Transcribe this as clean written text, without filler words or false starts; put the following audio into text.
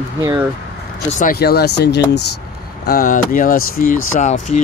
Here, just like LS engines, the LS style fuse.